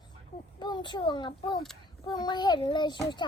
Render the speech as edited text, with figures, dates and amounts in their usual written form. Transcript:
ปื้มช่วงอ่ะปื้มมาเห็นเลยชู